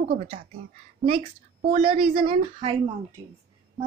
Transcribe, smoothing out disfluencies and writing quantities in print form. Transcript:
को बचाते हैं। Next, polar region and high mountains.